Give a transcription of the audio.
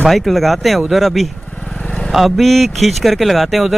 Bike लगाते हैं उधर, अभी खींच करके लगाते हैं उधर।